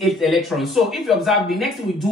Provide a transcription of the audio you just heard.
8 electrons. So if you observe, the next thing we do